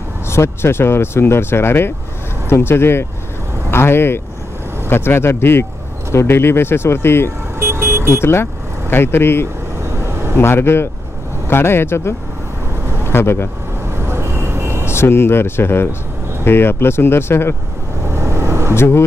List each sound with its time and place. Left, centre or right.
0.3 s speech: left
7.5 s vehicle: right
8.1 s speech: left
9.8 s vehicle: right
10.3 s speech: left
12.8 s vehicle: right
13.1 s speech: left
13.8 s vehicle: right
14.9 s speech: left
18.0 s vehicle: right
18.8 s speech: left